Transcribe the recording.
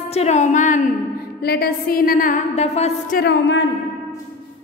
Roman. Let us see, Nana, the first Roman.